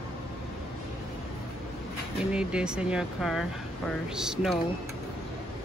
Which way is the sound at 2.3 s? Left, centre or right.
Centre.